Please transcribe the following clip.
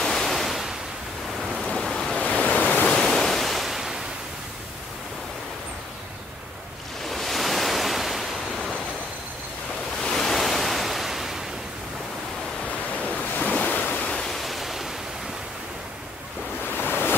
(no speech)